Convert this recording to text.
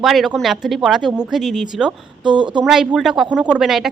একবার এরকম ন্যাপথলিন পড়াতে মুখে দিয়ে দিয়েছিল। তো তোমরা এই ভুলটা কখনো করবে না, এটা।